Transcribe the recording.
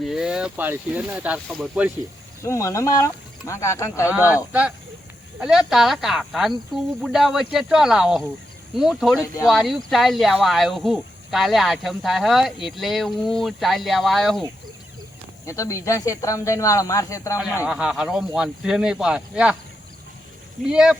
બે પાડશે ને તાર ખબર પડશે. શું મને મારો? મારા કાકાને કહી દો. અલે તારા કાકાને તું બુડા વચ્ચે ચો લાવો હું? હું થોડીક કોરી ચાય લેવા આવ્યો હું. કાલે આઠમ થાય હે એટલે હું ચાય લેવા આવ્યો હું. એ તો બીજા ક્ષેત્રમાં જઈને વાળો, મારા ક્ષેત્રમાં નહીં. હા હા, હારો મોનશે નહીં પાસ યા બે.